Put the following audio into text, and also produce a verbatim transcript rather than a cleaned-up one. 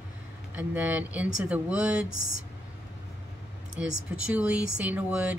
And then Into the Woods is patchouli, sandalwood,